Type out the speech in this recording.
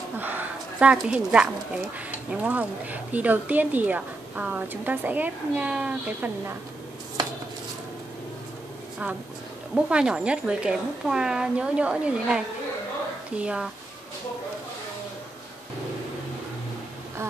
Ra cái hình dạng một cái nhánh hoa hồng. Thì đầu tiên thì chúng ta sẽ ghép nha cái phần búp hoa nhỏ nhất với cái búp hoa nhỡ nhỡ như thế này. Thì